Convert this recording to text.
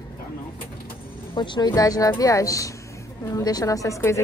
Continuidade na viagem. Vamos deixar nossas coisas.